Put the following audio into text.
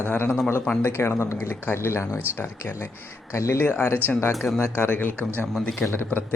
സാധാരണ നമ്മൾ പണ്ടൊക്കെ ആണെന്നുണ്ടെങ്കിൽ കല്ലിലാണ് വെച്ചിട്ട് അരയ്ക്കുക അല്ലേ. കല്ലിൽ അരച്ചുണ്ടാക്കുന്ന കറികൾക്കും ചമ്മന്തിക്കെല്ലാം ഒരു പ്രത്യേക.